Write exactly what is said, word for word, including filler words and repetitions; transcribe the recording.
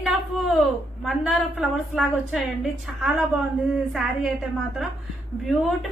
Of మందార flowers లాగా వచ్చాయండి. చాలా బాగుంది శారీ అయితే మాత్రం, బ్యూటిఫుల్.